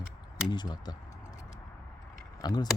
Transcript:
운이 좋았다. 안 그래서.